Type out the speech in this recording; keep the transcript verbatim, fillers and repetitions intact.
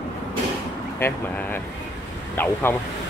Ha, mà đậu không.